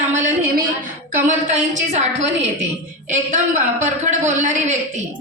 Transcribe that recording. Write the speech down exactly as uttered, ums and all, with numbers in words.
आम्हाला नेहमी कमलताईंचीच आठवण येते. एकदम परखड बोलणारी व्यक्ती.